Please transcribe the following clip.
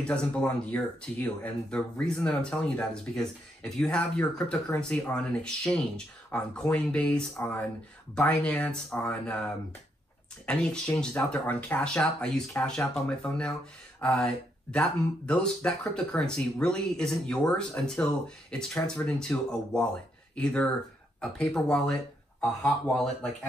Doesn't belong to you. And the reason that I'm telling you that is because if you have your cryptocurrency on an exchange, on Coinbase, on Binance, on any exchanges out there, on CashApp, I use Cash App on my phone now, that cryptocurrency really isn't yours until it's transferred into a wallet, either a paper wallet, a hot wallet like